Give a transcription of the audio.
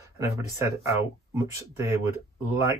And everybody said how much they would like.